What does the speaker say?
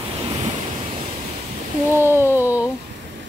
Wow.